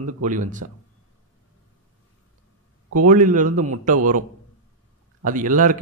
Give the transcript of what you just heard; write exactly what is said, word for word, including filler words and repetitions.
கோழி வந்துச்சா? கோழியிலேருந்து முட்டை வரும், அது எல்லாருக்கும்.